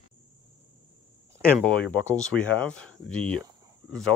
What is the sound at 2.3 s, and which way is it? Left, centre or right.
Speech, centre.